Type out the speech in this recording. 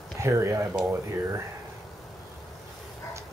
Hairy eyeball it here.